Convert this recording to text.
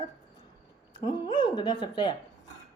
แต่แนวแซ่บๆ